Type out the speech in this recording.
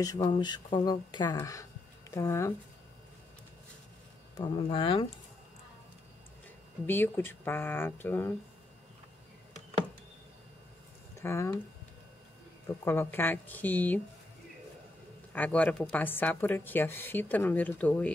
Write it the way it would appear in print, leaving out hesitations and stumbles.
Vamos colocar, tá? Vamos lá. Bico de pato, tá? Vou colocar aqui. Agora, vou passar por aqui a fita número 2.